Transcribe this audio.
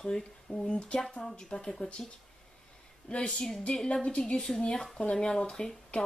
Truc, ou une carte, hein, du parc aquatique. Là ici, la boutique du souvenir qu'on a mis à l'entrée.